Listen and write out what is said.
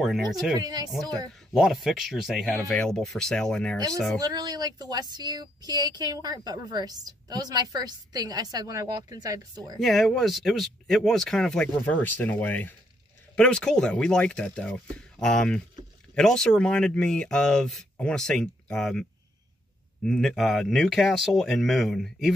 In there too. Pretty nice store. A lot of fixtures they had available for sale in there. It was literally like the Westview PA Kmart, but reversed. That was my first thing I said when I walked inside the store. Yeah, it was kind of like reversed in a way. But it was cool though. We liked that though. It also reminded me of, I want to say, Newcastle and Moon. Even